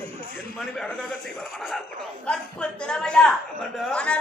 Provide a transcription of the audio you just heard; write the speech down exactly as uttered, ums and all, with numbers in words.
என் மனைவி அழகாக செய்வாள், நல்லா இருக்கட்டும். கற்பு திறமையா? ஆமாண்டா. மணல்.